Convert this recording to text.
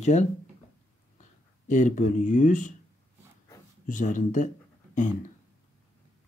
Gəl R bölü 100 üzərində N.